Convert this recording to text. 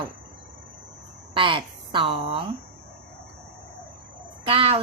82 9